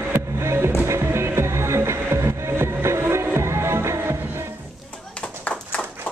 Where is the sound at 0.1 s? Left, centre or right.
Right.